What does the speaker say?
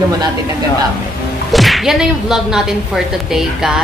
Naman natin nagagamit. Yan na yung vlog natin for today, guys.